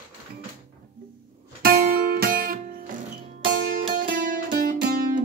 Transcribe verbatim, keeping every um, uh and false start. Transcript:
(no speech)